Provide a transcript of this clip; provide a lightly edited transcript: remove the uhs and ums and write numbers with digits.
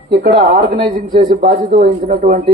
ఇక్కడ ఆర్గనైజింగ్ చేసి బాధ్యత వహించినటువంటి.